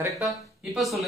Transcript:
கரெக்டா? இப்ப சொல்லுங்க.